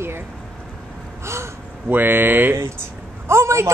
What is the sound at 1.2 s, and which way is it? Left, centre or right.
Gasp, right.